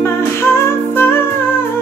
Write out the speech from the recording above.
My.